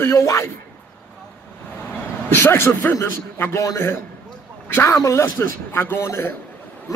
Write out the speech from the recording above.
Your wife. Sex offenders are going to hell. Child molesters are going to hell.